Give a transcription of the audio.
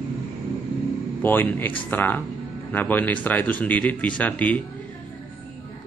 Poin ekstra. Nah, poin ekstra itu sendiri bisa di